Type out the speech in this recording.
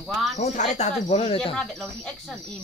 One, two, action. Camera vet lou ding, action.